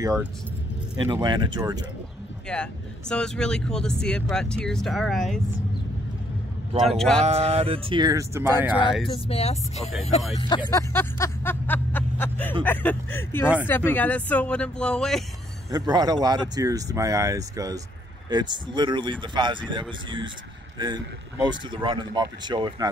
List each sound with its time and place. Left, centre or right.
1.0 s speech: centre
2.4 s speech: centre
6.8 s speech: centre
7.2 s speech: right; by 8.8 s centre
9.1 s speech: left
10.3 s music: centre
12.6 s speech: centre
15.9 s speech: centre